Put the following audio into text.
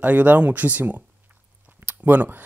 Ayudaron muchísimo. Bueno.